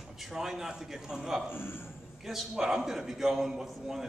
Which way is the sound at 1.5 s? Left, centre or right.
Left.